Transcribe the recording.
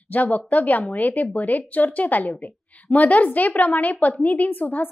ज्या वक्तव्यामुळे ते बरेच चर्चेत आले होते. मदर्स डे प्रमाणे पत्नी दिन सुद्धा.